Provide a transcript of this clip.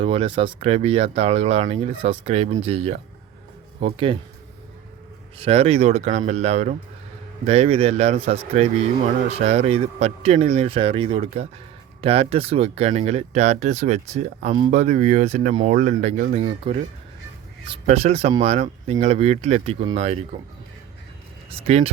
അതുപോലെ സബ്സ്ക്രൈബ് ചെയ്യാത്ത ആളുകളാണെങ്കിൽ സബ്സ്ക്രൈബും ചെയ്യുക. ഓക്കെ, ഷെയർ ചെയ്ത് കൊടുക്കണം എല്ലാവരും. ദയവ് എല്ലാവരും സബ്സ്ക്രൈബ് ചെയ്യുമാണ്. ഷെയർ ചെയ്ത് പറ്റുകയാണെങ്കിൽ നിങ്ങൾ ഷെയർ ചെയ്ത് കൊടുക്കുക. സ്റ്റാറ്റസ് വെക്കുകയാണെങ്കിൽ സ്റ്റാറ്റസ് വെച്ച് 50 വ്യൂവേഴ്സിന്റെ മുകളിലുണ്ടെങ്കിൽ നിങ്ങൾക്കൊരു സ്പെഷ്യൽ സമ്മാനം നിങ്ങളെ വീട്ടിലെത്തിക്കുന്നതായിരിക്കും. സ്ക്രീൻ.